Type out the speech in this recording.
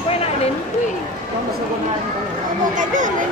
Quay lại đến quy. Một cái.